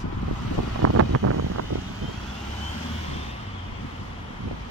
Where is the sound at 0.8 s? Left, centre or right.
Right.